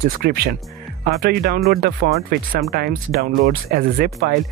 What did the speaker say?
description. After you download the font, which sometimes downloads as a zip file,